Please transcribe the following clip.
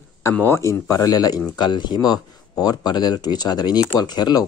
Emaw in parallel a inkal hi maw, or parallel to each other, in equal kher lo.